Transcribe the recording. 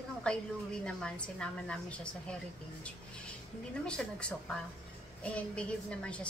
Nung kay Louie naman, sinama namin siya sa Heritage. Hindi naman siya nagsuka. And behave naman siya.